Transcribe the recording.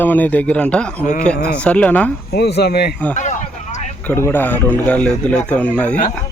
అనే దగ్గర అంట. ఓకే, సర్లేనా? స్వామి. ఇక్కడ కూడా రెండు గాళ్ళు ఎద్దులు అయితే ఉన్నాయి.